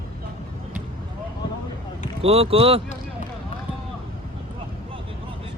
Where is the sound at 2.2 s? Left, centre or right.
Right.